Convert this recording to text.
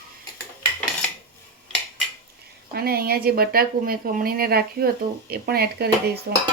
અને અહીંયા જે બટાકું મેં ખમણીને રાખ્યું હતું એ પણ એડ કરી દઈશું.